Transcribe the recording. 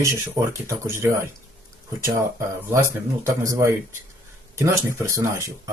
Пише, що орки також реальні. Хоча, власне, ну, так називають кіношних персонажів.